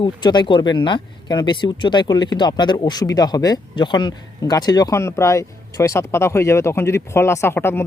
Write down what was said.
উচ্চতায় করবেন না, কেন বেশি উচ্চতায় করলে কিন্তু আপনাদের অসুবিধা হবে। যখন গাছে যখন প্রায় 6-7 পাতা হয়ে যাবে তখন যদি ফল আসা হঠাৎ।